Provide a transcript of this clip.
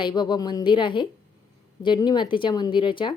साईबाबा मंदिर आहे. जननी मातेच्या मंदिराच्या.